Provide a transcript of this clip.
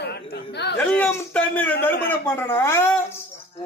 எல்லாம் தண்ணீரை தர்மணம் பண்றனா.